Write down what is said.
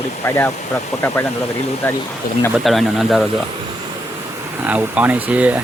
થોડીક પાડ્યા, થોડાક ફોટા પાડ્યા, થોડાક રીલ ઉતારી, તો તમને બતાડવાનો નજારો. જો આવું પાણી છે.